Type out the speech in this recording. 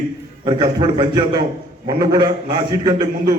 మరి కష్టపడి పనిచేద్దాం. మొన్న కూడా నా సీట్ కంటే ముందు.